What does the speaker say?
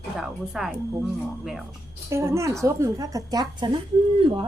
ผู้เฒ่าผู้ชายผมหงอกแล้ว แต่ว่างานศพนั่นเขาก็จัดซะนั้นบ่